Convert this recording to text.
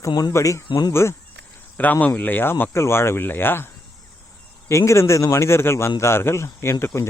முன்பு கிராமம் இல்லையா? மக்கள் வாழவில்லையா? எங்கிருந்து இந்த மனிதர்கள் வந்தார்கள் என்று கொஞ்சம்.